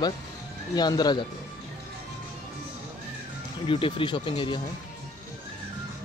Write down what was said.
बाद यहाँ अंदर आ जाते हो। Duty free shopping area है।